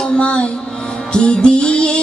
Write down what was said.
তোমায় কি দিয়ে।